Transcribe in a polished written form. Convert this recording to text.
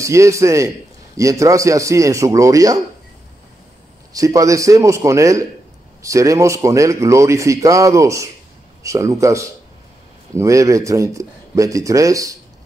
Padeciese y entrase así en su gloria? Si padecemos con Él, seremos con Él glorificados. San Lucas 9, 23.